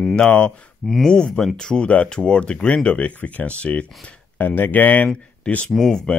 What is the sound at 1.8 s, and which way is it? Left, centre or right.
Speech, left.